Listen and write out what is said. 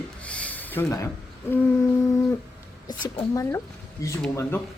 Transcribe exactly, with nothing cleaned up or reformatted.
기억나요? 음, 십오만 동? 이십오만 동?